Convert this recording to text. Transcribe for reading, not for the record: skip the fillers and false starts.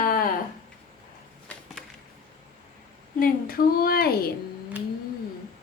หนึ่งถ้วย